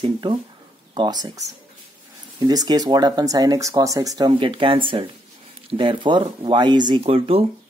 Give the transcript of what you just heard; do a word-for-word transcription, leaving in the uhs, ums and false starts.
Into cos x. In this case, what happens? Sin x cos x term get cancelled. Therefore, y is equal to